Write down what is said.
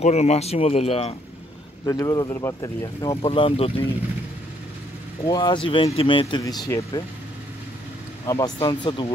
Ancora il massimo del livello della batteria. Stiamo parlando di quasi 20 metri di siepe, abbastanza dura.